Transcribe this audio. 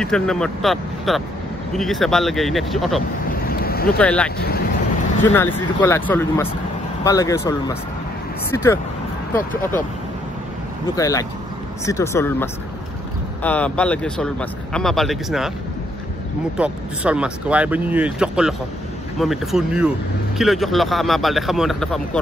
Tiital na ma trop trop. Bu ñu gisee Balla Gaye nekk ci otoom, ñu koy laaj, journaliste yi di ko laaj, soluñu masque, Balla Gaye solul masque. Siteu toog ci otoom, ñu koy laaj, Siteu solul masque, Balla Gaye solul masque. Ama Baldé gis naa mu toog di sol masque, waaye ba ñu ñëwee jox ko loxo, moom it dafa nuyoo. Ki la jox loxo Ama Baldé, xamoo ndax dafa am.